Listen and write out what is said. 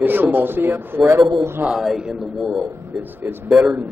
It's the most incredible high in the world. It's better than